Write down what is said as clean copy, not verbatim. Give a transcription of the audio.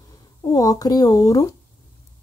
O ocre ouro.